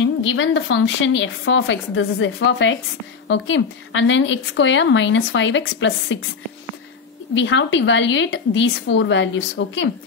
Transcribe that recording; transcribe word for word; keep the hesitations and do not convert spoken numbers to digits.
Given the function f of x, this is f of x, okay, and then x square minus five x plus six. We have to evaluate these four values, okay.